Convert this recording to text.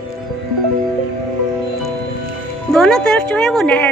दोनों तरफ जो है वो नहर।